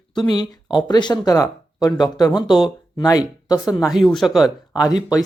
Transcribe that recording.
तुम्ही ऑपरेशन करा. पण डॉक्टर म्हणतो, नाही, तसं नाही होऊ शकत, आधी पैसे.